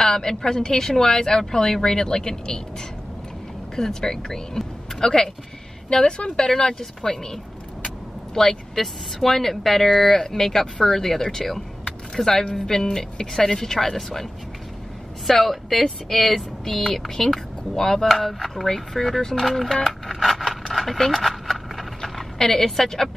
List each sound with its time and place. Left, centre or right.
0.0 s a woman's voice: centre
3.7 s a woman's voice: centre
8.4 s a woman's voice: centre
15.2 s a woman's voice: centre
21.3 s a sound: centre
22.4 s a woman's voice: centre